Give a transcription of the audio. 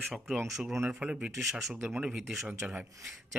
সক্রিয় অংশগ্রহণের ফলে ব্রিটিশ শাসকদের মনে ভীতির সঞ্চার হয়।